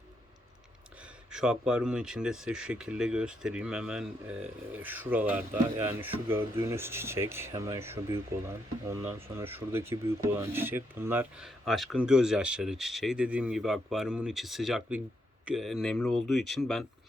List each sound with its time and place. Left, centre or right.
1.3 s speech: centre